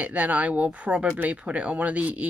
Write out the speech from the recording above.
Then I will probably put it on one of the